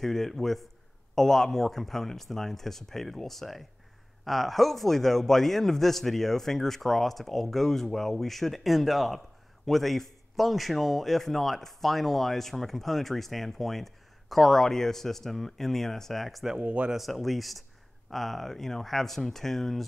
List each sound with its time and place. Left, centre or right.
0.0 s a man's voice: centre
16.6 s speech: right
16.9 s a man's voice: centre